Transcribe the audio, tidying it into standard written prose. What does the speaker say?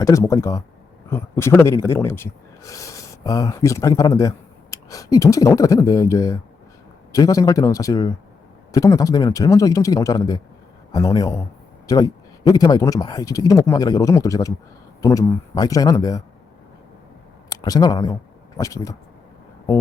발달해서 못 가니까 역시 흘러내리니까 내려오네요. 역시. 아, 위에서 좀 팔긴 팔았는데 이 정책이 나올 때가 됐는데 이제 제가 생각할 때는 사실 대통령 당선되면 제일 먼저 이 정책이 나올 줄 알았는데 안 나오네요. 제가 여기 테마에 돈을 좀 많이 진짜 이 종목뿐만 아니라 여러 종목들 제가 좀 돈을 좀 많이 투자해놨는데 갈 생각을 안 하네요. 좀 아쉽습니다.